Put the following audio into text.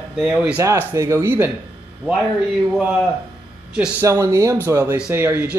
They always ask, they go, Eeben, why are you just selling the AMSOIL? They say, are you